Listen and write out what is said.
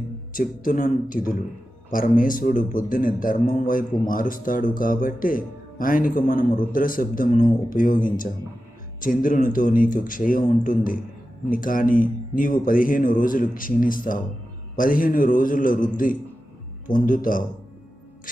చెప్తున్నాను తిథులు. పరమేశ్వరుడు బుద్ధిని ధర్మం వైపు మారుస్తాడు కాబట్టి ఆయనకు మనం రుద్ర శబ్దమును ఉపయోగించాము. చంద్రునితో నీకు క్షయం ఉంటుంది, కానీ నీవు 15 రోజులు క్షీణిస్తావు, 15 రోజుల్లో వృద్ధి పొందుతావు.